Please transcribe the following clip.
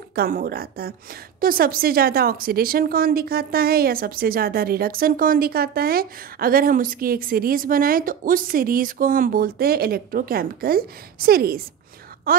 कम हो रहा था। तो सबसे ज़्यादा ऑक्सीडेशन कौन दिखाता है या सबसे ज़्यादा रिडक्शन कौन दिखाता है, अगर हम उसकी एक सीरीज़ बनाएं तो उस सीरीज़ को हम बोलते हैं इलेक्ट्रोकेमिकल सीरीज़। और